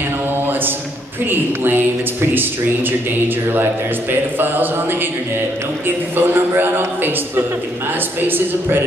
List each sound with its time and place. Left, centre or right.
1.2 s a man's voice: right
4.1 s a man's voice: right
6.1 s a man's voice: right